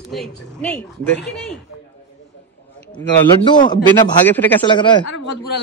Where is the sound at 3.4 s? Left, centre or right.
Centre.